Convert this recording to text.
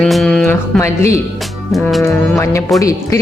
മല്ലി, മഞ്ഞപ്പൊടി, ഇത്തിരി.